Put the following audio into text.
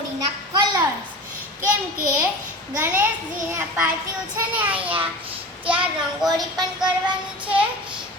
Colours, કેમ કે ગણેશજીના પાટિયું છે ને અહીંયા, ત્યાં રંગોળી પણ કરવાની છે.